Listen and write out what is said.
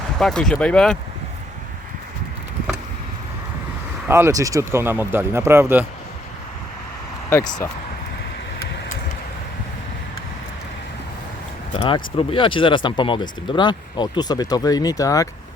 Pakuj się, baby. Ale czyściutką nam oddali, naprawdę ekstra. Tak, spróbuj. Ja ci zaraz tam pomogę z tym, dobra? O, tu sobie to wyjmij, tak.